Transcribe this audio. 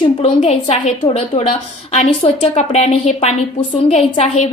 शिंपडून घ्यायचं आहे थोडं थोडं आणि स्वच्छ कपड्याने हे पाणी पुसून घ्यायचं आहे.